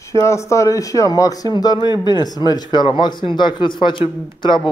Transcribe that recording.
Și asta are și ea maxim, dar nu e bine să mergi cu ea la maxim dacă îți face treabă.